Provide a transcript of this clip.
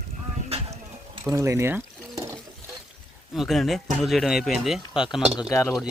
పునుగులు అయినాయా? ఓకేనండి, పునుగులు చేయడం అయిపోయింది. పక్కన ఇంకా గారెలు కూడా.